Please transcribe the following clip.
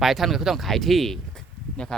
ไปท่านก็ต้องขายที่ นะครับ